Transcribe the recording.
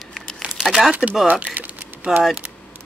I got the book, but